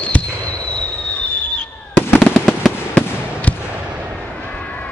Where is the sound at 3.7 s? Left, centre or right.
Right.